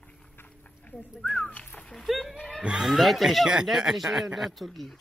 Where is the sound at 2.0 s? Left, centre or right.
Centre.